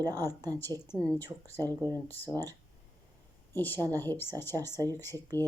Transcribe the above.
Alttan çektim mi çok güzel görüntüsü var. İnşallah hepsi açarsa yüksek bir